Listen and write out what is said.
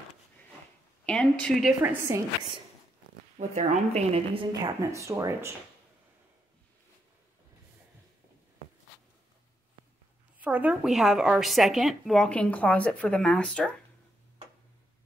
And two different sinks with their own vanities and cabinet storage. Further, we have our second walk-in closet for the master.